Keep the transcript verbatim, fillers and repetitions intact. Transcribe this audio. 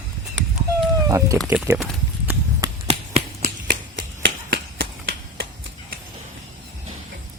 เอาเก็บเก็บเก็บ